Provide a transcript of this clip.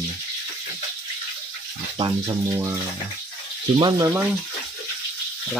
Papan semua. Cuman memang.